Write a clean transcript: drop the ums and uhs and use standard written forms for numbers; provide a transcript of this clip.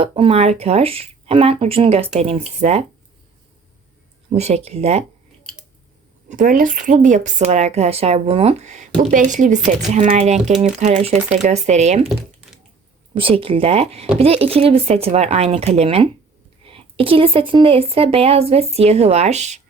Markör. Hemen ucunu göstereyim size. Bu şekilde. Böyle sulu bir yapısı var arkadaşlar bunun. Bu beşli bir seti. Hemen renklerini yukarıda şöyle size göstereyim. Bu şekilde. Bir de ikili bir seti var aynı kalemin. İkili setinde ise beyaz ve siyahı var.